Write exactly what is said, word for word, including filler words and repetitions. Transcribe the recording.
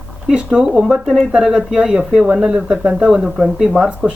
ಇಷ್ಟು ಒಂಬತ್ತನೇ ತರಗತಿಯ ಎಫ್ ಎ ಒನ್ನಲ್ಲಿರ್ತಕ್ಕಂಥ ಒಂದು twenty marks question.